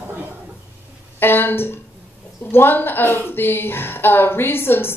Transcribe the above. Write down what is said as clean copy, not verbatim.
And one of the reasons